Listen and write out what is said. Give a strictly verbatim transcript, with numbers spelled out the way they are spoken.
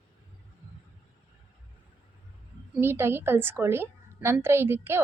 ನೀಟಾಗಿ ಕಲಿಸ್ಕೊಳ್ಳಿ. ನಂತರ ಇದಕ್ಕೆ.